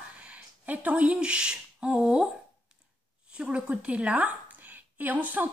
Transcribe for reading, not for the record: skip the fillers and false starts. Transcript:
est en inch en haut, sur le côté là, et en